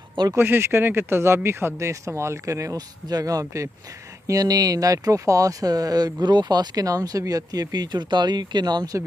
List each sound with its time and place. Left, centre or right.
0.4 s speech: right